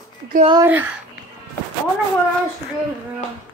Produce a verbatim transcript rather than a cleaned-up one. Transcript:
God, I wonder what I should do now.